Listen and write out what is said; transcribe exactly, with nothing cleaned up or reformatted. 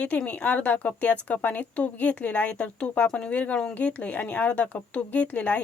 इथे मी अर्धा कप त्याच कपाने तूप घेतलेलं आहे. तर तूप आपण विरघळून घेतलंय आणि अर्धा कप तूप घेतलेलं आहे.